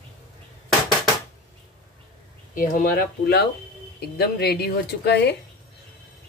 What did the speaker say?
ये हमारा पुलाव एकदम रेडी हो चुका है।